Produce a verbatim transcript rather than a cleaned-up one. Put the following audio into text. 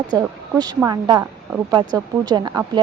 कुष्मांडा रूपाचं पूजन आपल्या.